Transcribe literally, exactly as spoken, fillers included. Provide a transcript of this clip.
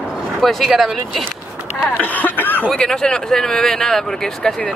Pues sí, Carameluchi. Uy, que no se, no se me ve nada porque es casi de